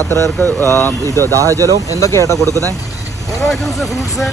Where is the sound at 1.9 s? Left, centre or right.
Left.